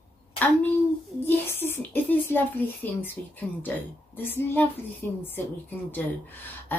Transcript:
I mean, yes, it is lovely things we can do. There's lovely things that we can do.